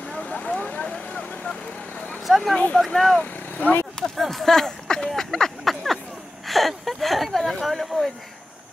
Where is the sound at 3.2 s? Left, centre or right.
Left.